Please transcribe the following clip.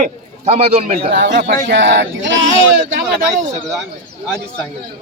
थांबा 2 मिनिटं. आधीच सांगेल.